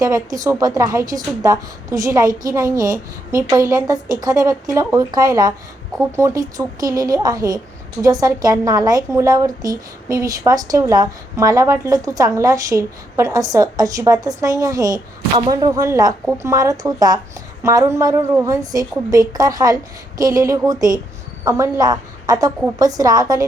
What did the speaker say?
त्या व्यक्तीसोबत राहायचीसुद्धा तुझी लायकी नाही आहे. मी पहिल्यांदाच एखाद्या व्यक्तीला ओळखायला खूप मोठी चूक केलेली आहे. तुझ्यासारख्या नालायक मुलावरती मी विश्वास ठेवला. मला वाटलं तू चांगला असशील, पण असं अजिबातच नाही आहे. अमन रोहनला खूप मारत होता. मारून मारून रोहनचे खूप बेकार हाल केलेले होते. अमनला आता खूपच राग आलेला.